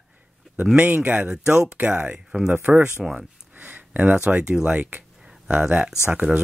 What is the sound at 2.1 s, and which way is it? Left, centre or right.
Speech, centre.